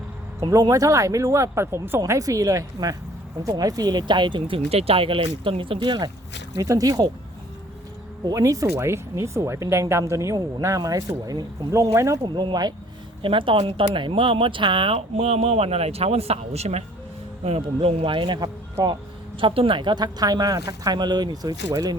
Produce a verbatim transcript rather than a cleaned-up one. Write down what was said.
ผมลงไว้เท่าไหร่ไม่รู้ว่าแต่ผมส่งให้ฟรีเลยมาผมส่งให้ฟรีเลยใจถึงถึงใจใจกันเลยนี่ต้นนี้ต้นที่อะไรนี่ต้นที่หก โอ้อันนี้สวยอันนี้สวยเป็นแดงดำตัวนี้โอ้โหหน้าไม้สวยนี่ผมลงไว้เนาะผมลงไว้เห็นไหมตอนตอนไหนเมื่อเมื่อเช้าเมื่อเมื่อวันอะไรเช้าวันเสาร์ใช่ไหม เออผมลงไว้นะครับ ก็ชอบต้นไหนก็ทักทายมาทักทายมาเลยนี่สวยๆเลย